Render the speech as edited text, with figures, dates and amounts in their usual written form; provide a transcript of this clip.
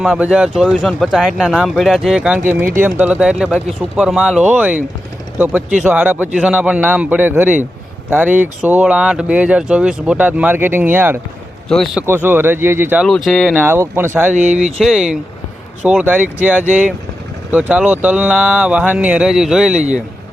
બજાર 2450ના નામ પડ્યા છે, કારણ કે મીડિયમ તલ હતા એટલે. બાકી સુપર માલ હોય તો 2500, 2550ના પણ નામ પડે ખરી. તારીખ 16/8/2024, બોટાદ માર્કેટિંગ યાર્ડ. જોઈ શકો છો, હરાજી હજી ચાલુ છે અને આવક પણ સારી એવી છે. 16 તારીખ છે આજે. તો ચાલો, તલના વાહનની હરાજી જોઈ લઈએ.